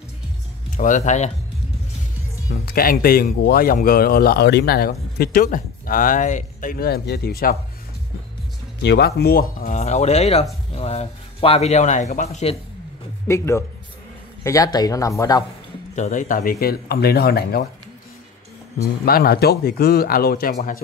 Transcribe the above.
Các bạn thấy nha. Cái ăn tiền của dòng G là ở điểm này, này phía trước này. Đấy, tí nữa em giới thiệu sau. Nhiều bác mua đâu có để ý đâu, nhưng mà qua video này các bác sẽ biết được cái giá trị nó nằm ở đâu. Chờ tí, tại vì cái âm ly nó hơi nặng các bác. Bác nào chốt thì cứ alo cho em qua hai số.